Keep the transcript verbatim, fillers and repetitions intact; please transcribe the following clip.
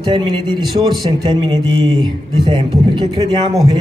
In termini di risorse, in termini di, di tempo, perché crediamo che